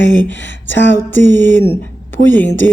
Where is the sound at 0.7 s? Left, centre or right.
Left.